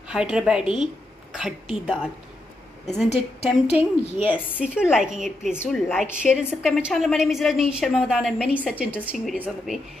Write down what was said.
Hyderabadi Khatti Dal. Isn't it tempting? Yes. If you're liking it, please do like, share and subscribe my channel. My name is Rajni Sharma Madan and many such interesting videos on the way.